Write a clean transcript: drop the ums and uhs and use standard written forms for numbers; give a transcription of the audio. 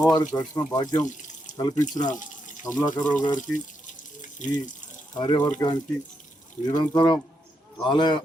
అమ్మవారి దర్శన భాగ్యం కల్పించిన కమలాకర్రావు గారికి, ఈ కార్యవర్గానికి నిరంతరం ఆలయ